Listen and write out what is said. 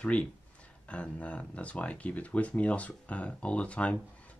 3, and that's why I keep it with me also, all the time.